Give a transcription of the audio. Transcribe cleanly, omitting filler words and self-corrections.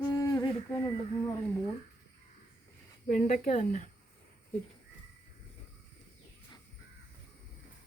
എടുക്കാനുള്ളതെന്ന് പറയുമ്പോൾ വെണ്ടയ്ക്ക തന്നെ.